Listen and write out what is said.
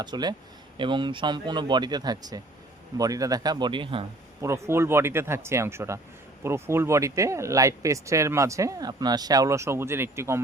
আঁচলে এবং সম্পূর্ণ বডিতে থাকছে। বডিটা দেখা, বডি, হ্যাঁ, পুরো ফুল বডিতে থাকছে এই অংশটা, পুরো ফুল বডিতে লাইট পেস্টের মাঝে আপনার শ্যাওলা সবুজের একটি।